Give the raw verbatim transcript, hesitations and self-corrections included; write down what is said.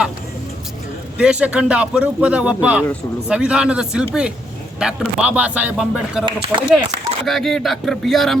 ದೇಶ ಕಂಡ ಅಪರೂಪದ ಒಬ್ಬ ಸಂವಿಧಾನದ ಶಿಲ್ಪಿ ಡಾಕ್ಟರ್ ಬಾಬಾ ಸಾಹೇಬ್ ಅಂಬೇಡ್ಕರ್ ಅವರ ಕೊಡುಗೆ. ಹಾಗಾಗಿ doctor B R.